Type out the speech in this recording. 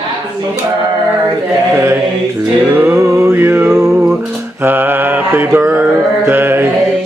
Happy birthday to you. Happy birthday.